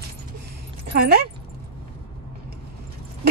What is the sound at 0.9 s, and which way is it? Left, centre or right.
Speech, right.